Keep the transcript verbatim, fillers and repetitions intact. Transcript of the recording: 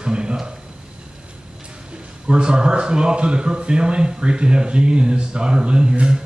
Coming up. Of course, our hearts go out to the Crook family. Great to have Gene and his daughter Lynn here.